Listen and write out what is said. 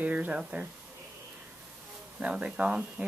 Haters out there. Is that what they call them?